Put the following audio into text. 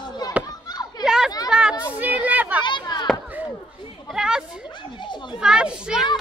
Raz, dwa, trzy, lewa. Raz, dwa, trzy.